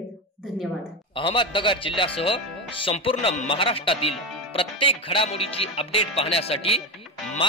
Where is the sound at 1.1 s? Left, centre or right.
Left.